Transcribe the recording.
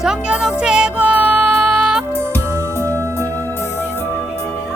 정연옥 최고!